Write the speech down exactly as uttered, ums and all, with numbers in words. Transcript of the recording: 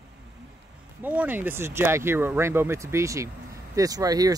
Morning, this is Jack here at Rainbow Mitsubishi. This right here is